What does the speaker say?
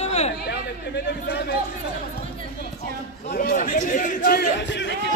Devam et, Mehmet abi devam et.